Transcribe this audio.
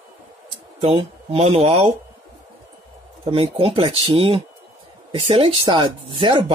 Então, manual também completinho. Excelente estado, zero.